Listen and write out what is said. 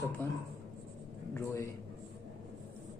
Upon rho A.